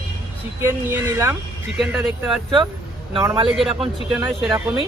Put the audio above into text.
Chicken নিয়ে নিলাম। চিকেনটা দেখতে পাচ্ছ, নর্মালি যেরকম চিকেন হয় সেরকমই।